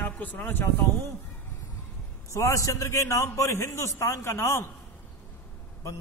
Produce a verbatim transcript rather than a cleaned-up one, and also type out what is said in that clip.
आपको सुनाना चाहता हूं, सुभाष चंद्र के नाम पर हिंदुस्तान का नाम।